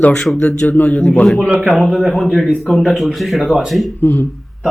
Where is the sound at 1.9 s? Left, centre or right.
Centre.